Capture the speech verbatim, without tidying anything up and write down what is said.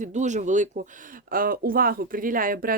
Дуже велику е, увагу приділяє бренду.